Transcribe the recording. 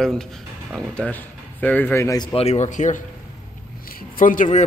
Along with that very, very nice bodywork here. Front and rear.